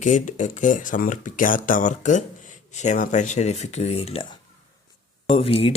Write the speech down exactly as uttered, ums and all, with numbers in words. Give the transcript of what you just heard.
ഒക്കെ സമർപ്പിക്കാത്തവർക്ക് ക്ഷേമ പെൻഷൻ ലഭിക്കുകയില്ല. അപ്പോൾ വീഡിയോ.